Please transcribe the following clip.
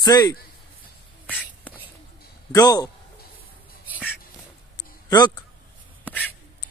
Say. Go. रुक।